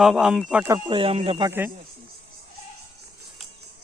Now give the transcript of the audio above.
সব আম পাকার পরে আমটা পাকে।